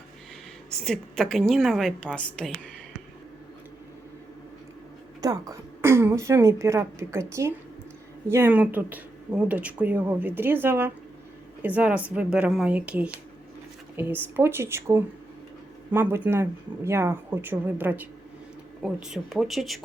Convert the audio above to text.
З цитокініновою пастою. Так, ось мій пірат Пікаті. Я йому тут вудочку його відрізала. І зараз виберемо який із почечку. Мабуть, я хочу вибрати оцю почечку.